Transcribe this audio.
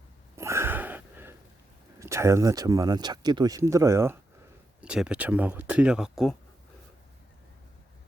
자연산 천마는 찾기도 힘들어요. 재배 천마하고 틀려갖고.